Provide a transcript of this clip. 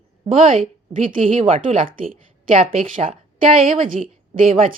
भय, भीतीही वाटू लागते. त्यापेक्षा त्याऐवजी देवाची.